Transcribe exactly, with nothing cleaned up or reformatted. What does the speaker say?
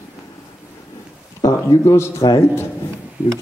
Uh, you go straight. You